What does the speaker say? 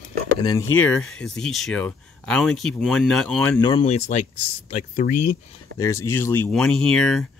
And then here is the heat shield. I only keep one nut on. Normally it's like three. There's usually one here.